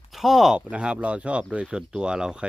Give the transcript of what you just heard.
ชอบนะครับ เราชอบโดยส่วนตัวเราใคร